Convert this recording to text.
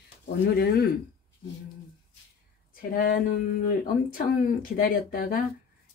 오늘은 제라늄을 엄청 기다렸다가